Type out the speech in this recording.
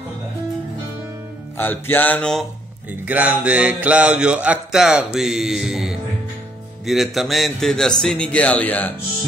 Al piano il grande Claudio Actardi, direttamente da Senigallia.